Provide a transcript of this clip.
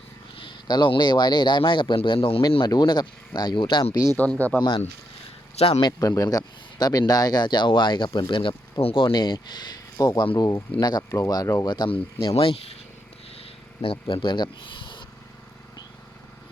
ก็ลองเล่ไว้เล่ได้ไหมกับเพื่อนๆลองเม้นมาดูนะครับอายุ3 ปีต้นก็ประมาณ3 เมตรเพื่อนๆครับถ้าเป็นได้ก็จะเอาไว้กับเพื่อนๆครับผมก็เน่ ก็ความรู้นะครับเพราะว่าเราก็ทำแนวไม่ นะครับเพื่อนๆครับ